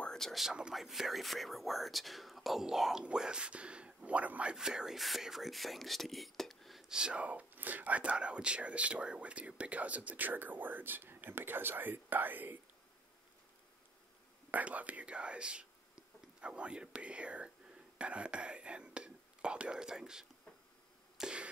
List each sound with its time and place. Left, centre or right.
0.1 s whispering: centre
0.4 s speech: centre
6.9 s speech: centre; by 12.5 s right
14.5 s speech: right
21.2 s a sound: centre